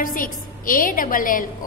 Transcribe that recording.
6, A double L.